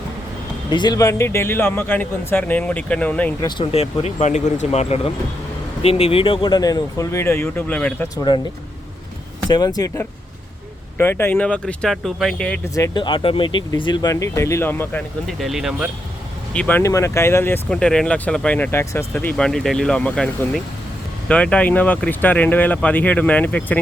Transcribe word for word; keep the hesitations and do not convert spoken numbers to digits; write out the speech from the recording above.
Diesel బండి ఢిల్లీలో అమ్మకానికి ఉంది సార్. నేను కూడా ఇక్కడనే ఉన్నా. ఇంట్రెస్ట్ ఉంటే చెప్పుర్రి, బండి గురించి మాట్లాడదాం. దీని వీడియో కూడా నేను ఫుల్ వీడియో యూట్యూబ్లో పెడతా, చూడండి. Seven seater Toyota Innova Crysta two point eight Z automatic diesel బండి ఢిల్లీలో అమ్మకానికి ఉంది. ఢిల్లీ నంబర్. ఈ బండి మన ఖైదాలు చేసుకుంటే రెండు లక్షల పైన ట్యాక్స్ వస్తుంది. ఈ బండి ఢిల్లీలో అమ్మకానికి ఉంది. టొయోటా ఇన్నోవా క్రిస్టా రెండు వేల పదిహేడు మ్యానుఫ్యాక్చరింగ్.